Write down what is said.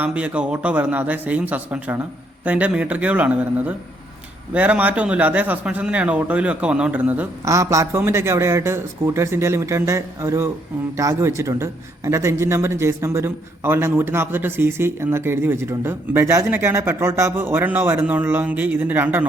ആംബിയൊക്കെ auto വരുന്ന അതേ same സസ്പെൻഷനാണ്. ഇതതിന്റെ metre കേബിളാണ് വരുന്നത്. വേറെ മാറ്റമൊന്നുമില്ല, അതേ സസ്പെൻഷൻ തന്നെയാണ് ഓട്ടോയിലും ഒക്കെ വന്നുകൊണ്ടിരുന്നത്. ആ പ്ലാറ്റ്ഫോമിന്റെ ഒക്കെ അവിടെയായിട്ട് സ്കൂട്ടേഴ്സ് ഇന്ത്യ ലിമിറ്റഡിന്റെ ഒരു ടാഗ് വെച്ചിട്ടുണ്ട്. അതിന്റെ അകത്ത് എഞ്ചിൻ നമ്പറും ചേസ് നമ്പറും അതുപോലെ തന്നെ 148 cc എന്നൊക്കെ എഴുതി വെച്ചിട്ടുണ്ട്. ബജാജിനൊക്കെയാണെങ്കിൽ പെട്രോൾ ടാപ്പ് ഒരെണ്ണോ വരുന്നുള്ളെങ്കിൽ ഇതിന് രണ്ടെണ്ണം.